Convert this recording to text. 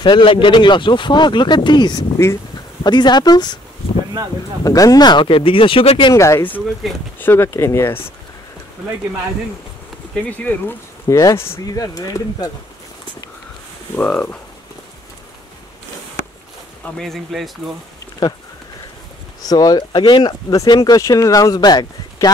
Felt like getting lost. Oh fuck, look at these. These are these apples? Ganna, ganna. Ganna, okay. These are sugarcane, guys. Sugarcane. Sugarcane, yes. But like imagine, can you see the roots? Yes. These are red in color. Wow. Amazing place though. So again, the same question rounds back.